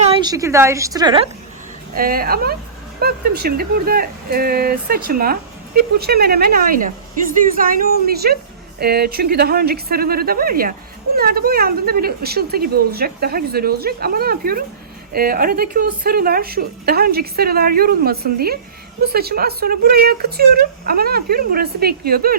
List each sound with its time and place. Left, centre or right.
0.0 s a woman's voice: centre
2.0 s a woman's voice: right